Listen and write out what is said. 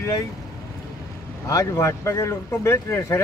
आज भाजपा के लोग तो बेच रहे।